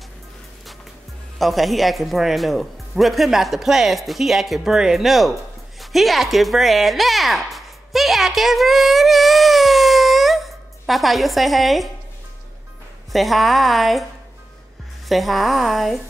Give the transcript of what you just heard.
Okay, he acting brand new. Rip him out the plastic. He acting brand new. He acting brand new. He acting brand new. Papa, you say hey? Say hi. Say hi.